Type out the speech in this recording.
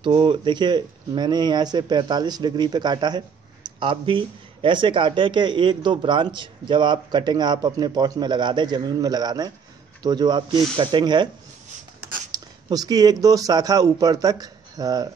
तो देखिए मैंने यहाँ से 45 डिग्री पे काटा है। आप भी ऐसे काटें कि एक दो ब्रांच जब आप कटिंग आप अपने पॉट में लगा दें, ज़मीन में लगा दें, तो जो आपकी कटिंग है उसकी एक दो शाखा ऊपर तक।